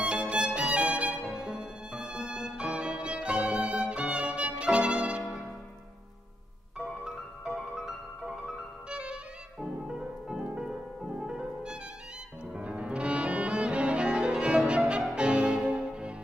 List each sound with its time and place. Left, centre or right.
0.0 s music: centre
6.8 s music: centre